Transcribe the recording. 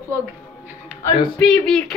Plug. On BB.